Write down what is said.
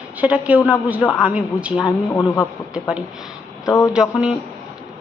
সেটা কেউ না বুঝলেও আমি বুঝি, আমি অনুভব করতে পারি। তো যখনই।